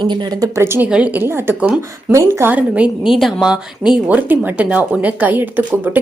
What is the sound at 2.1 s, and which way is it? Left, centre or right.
Speech, right.